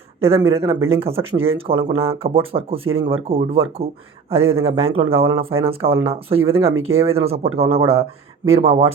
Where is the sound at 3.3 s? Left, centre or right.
Right.